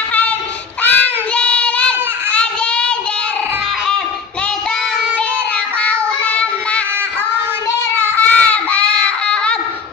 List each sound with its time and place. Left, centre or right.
0.8 s child singing: centre
5.8 s child singing: centre
8.0 s child singing: left